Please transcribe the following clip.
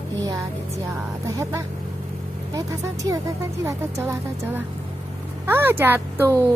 哎呀，你家他黑啦！哎，他上去了，他上去了，他走了，他走了。啊，jatuh.